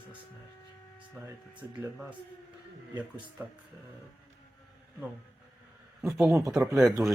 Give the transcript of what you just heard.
Смерть. Знаєте, це для нас якось так, ну. Ну, в полон потрапляє дуже.